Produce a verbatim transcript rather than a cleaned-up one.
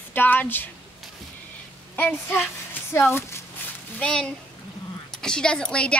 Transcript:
Dodge and stuff. So then she doesn't lay down.